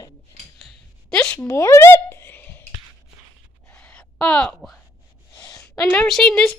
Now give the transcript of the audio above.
This morning? Oh. I've never seen this.